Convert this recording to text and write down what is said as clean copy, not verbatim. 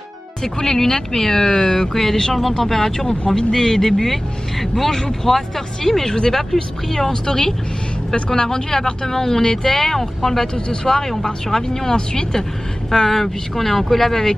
C'est cool les lunettes, mais quand il y a des changements de température, on prend vite des buées. Bon, je vous prends à cette heure-ci, mais je vous ai pas plus pris en story parce qu'on a rendu l'appartement où on était. On reprend le bateau ce soir et on part sur Avignon ensuite, puisqu'on est en collab avec